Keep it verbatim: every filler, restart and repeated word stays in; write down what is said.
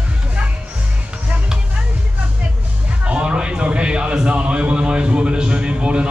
Alright, okay, alles klar, neue Runde, neue Tour, bitteschön, den Boden.